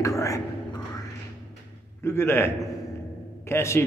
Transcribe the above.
Crap. Look at that. Cassie.